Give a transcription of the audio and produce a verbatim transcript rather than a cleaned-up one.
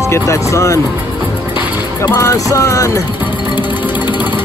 Get that sun. Come on, sun.